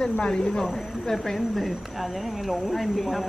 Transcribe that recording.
Del marido, depende. Allá en lo último. Ay, mija.